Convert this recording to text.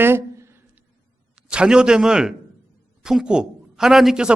자녀됨을 품고 하나님께서